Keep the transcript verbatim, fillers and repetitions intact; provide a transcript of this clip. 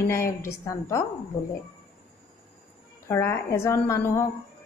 নিৰ্ণায়ক দৃষ্টান্ত বোলে। ধৰা এজন মানুহক।